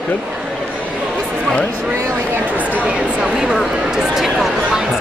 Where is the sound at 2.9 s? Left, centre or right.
Centre.